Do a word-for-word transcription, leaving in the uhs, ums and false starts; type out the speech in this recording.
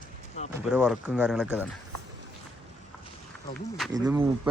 മൂപ്പരെ വർക്കും കാര്യങ്ങളൊക്കെ തന്നെ. ഇത് മൂപ്പ.